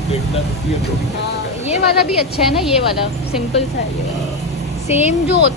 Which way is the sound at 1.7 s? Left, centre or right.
Centre.